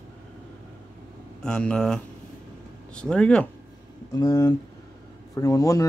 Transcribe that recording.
And so there you go. And then, for anyone wondering,